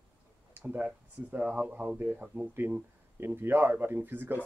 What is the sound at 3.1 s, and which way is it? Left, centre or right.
Speech, right.